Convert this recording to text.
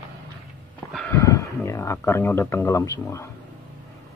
Ya, akarnya udah tenggelam semua.